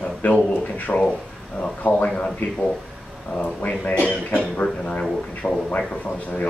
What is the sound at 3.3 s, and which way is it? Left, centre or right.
Speech, left.